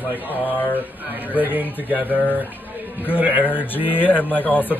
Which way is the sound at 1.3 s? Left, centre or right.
Right.